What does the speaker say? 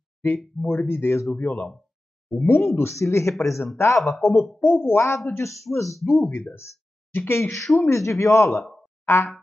de morbidez do violão. O mundo se lhe representava como povoado de suas dúvidas, de queixumes de viola, a